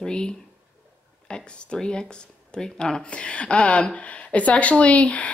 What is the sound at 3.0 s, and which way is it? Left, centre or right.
Speech, left.